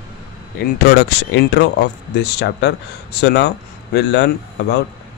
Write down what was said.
Intro of this chapter. So now we'll learn about